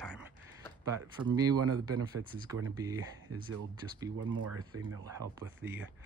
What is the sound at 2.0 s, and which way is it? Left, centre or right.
Speech, centre.